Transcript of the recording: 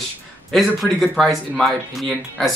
Is a pretty good price in my opinion. As